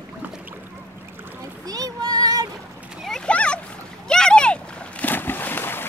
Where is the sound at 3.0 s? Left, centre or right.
Centre.